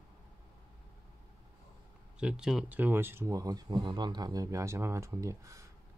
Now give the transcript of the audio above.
这维持我恒状态，就比较先慢慢充电。